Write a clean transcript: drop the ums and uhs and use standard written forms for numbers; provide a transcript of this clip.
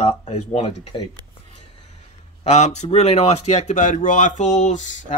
has wanted to keep. Some really nice deactivated rifles.